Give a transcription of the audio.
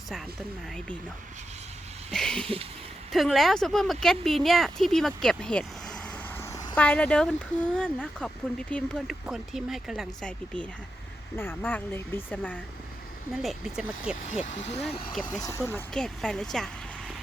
สารต้นไม้บีเนาะ ถึงแล้วซูเปอร์มาร์เก็ตบีเนี่ย ที่บีมาเก็บเห็ด ไปแล้วเด้อเพื่อนๆนะ ขอบคุณพี่ๆเพื่อนๆทุกคนที่มาให้กำลังใจบีบีนะคะ หนาวมากเลยบีจะมา นั่นแหละบีจะมาเก็บเห็ดเพื่อนเก็บในซูเปอร์มาร์เก็ตไปแล้วจ้ะ